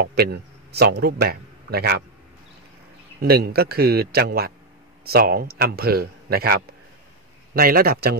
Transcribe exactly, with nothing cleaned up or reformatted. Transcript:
อกเป็นสองรูปแบบนะครับ หนึ่งก็คือจังหวัด สองอำเภอนะครับ ในระดับจัง